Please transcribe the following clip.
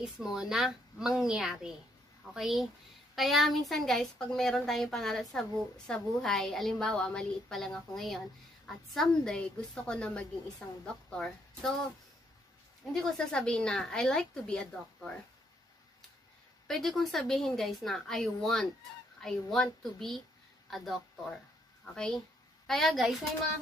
Mo na mangyari. Okay? Kaya minsan guys, pag meron tayong pangarap sa buhay, alimbawa, maliit pa lang ako ngayon, at someday, gusto ko na maging isang doktor. So, hindi ko sasabihin na I like to be a doctor. Pwede kong sabihin guys na I want to be a doctor. Okay? Kaya guys, may mga